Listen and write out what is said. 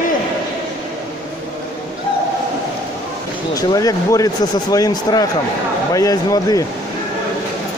Человек борется со своим страхом, боязнь воды.